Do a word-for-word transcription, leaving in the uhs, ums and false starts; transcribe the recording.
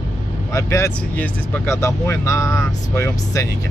Опять ездить пока домой на своем сценике.